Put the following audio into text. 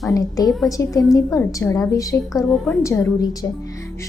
અને તે પછી તેમની પર જળાભિષેક કરવો પણ જરૂરી છે.